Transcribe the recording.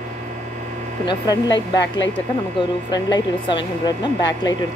പിന്നെ front light, back light ഒക്കെ നമുക്കൊരു ഫ്രണ്ട് ലൈറ്റ് ഒരു 700-നും ബാക്ക് ലൈറ്റ് ഒരു